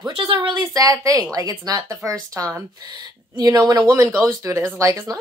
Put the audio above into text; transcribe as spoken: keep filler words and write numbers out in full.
Which is a really sad thing. Like, it's not the first time, you know, when a woman goes through this, like, it's not